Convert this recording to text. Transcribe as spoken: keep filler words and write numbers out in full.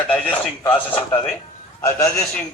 Digesting process ఉంటుంది. ఆ digesting.